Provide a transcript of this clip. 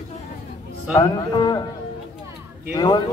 संत केवल।